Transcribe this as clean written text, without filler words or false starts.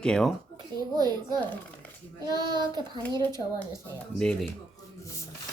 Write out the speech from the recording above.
할게요. 그리고 이걸 이렇게 반으로 접어주세요. 네네.